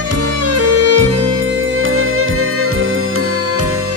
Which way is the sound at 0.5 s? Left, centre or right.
Right.